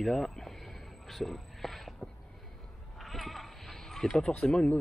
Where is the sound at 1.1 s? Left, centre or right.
Centre.